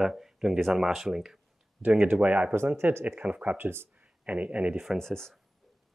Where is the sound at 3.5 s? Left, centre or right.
Right.